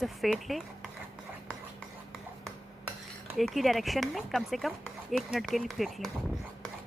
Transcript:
फेंट लें, एक ही डायरेक्शन में कम से कम 1 मिनट के लिए फेंट लें।